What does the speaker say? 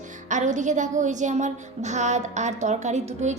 আর ওদিকে দেখো ওই যে আমার ভাত আর তরকারি দুটোই।